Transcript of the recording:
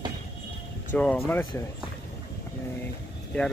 જોવા મળશે. અને ત્યાર.